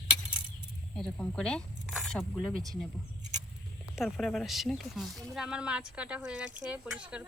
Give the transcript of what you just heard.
এরকম করে সবগুলো বেছে নেব। তারপরে আবার আসছি নাকি? বন্ধুরা, আমার মাছ কাটা হয়ে গেছে, পরিষ্কার।